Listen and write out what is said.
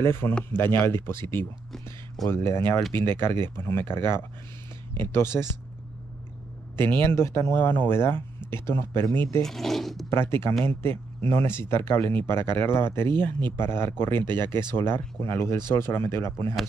Teléfono dañaba el dispositivo o le dañaba el pin de carga y después no me cargaba. Entonces, teniendo esta nueva novedad, esto nos permite prácticamente no necesitar cable ni para cargar la batería ni para dar corriente, ya que es solar. Con la luz del sol solamente la pones al